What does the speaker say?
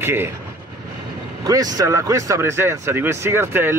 Questa presenza di questi cartelli.